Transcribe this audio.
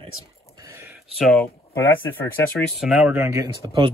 Nice. So, but that's it for accessories. So now we're going to get into the pose.